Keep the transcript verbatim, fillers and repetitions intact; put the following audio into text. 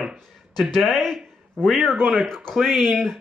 Today, we are gonna clean.